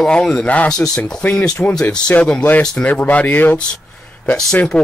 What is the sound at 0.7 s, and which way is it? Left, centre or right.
Speech, centre.